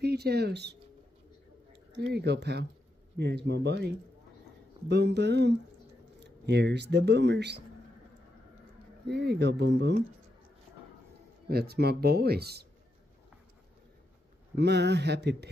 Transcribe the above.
Pitos. There you go, pal. Here's my buddy. Boom, boom. Here's the boomers. There you go, boom, boom. That's my boys. My happy.